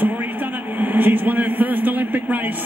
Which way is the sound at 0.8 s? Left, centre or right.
Right.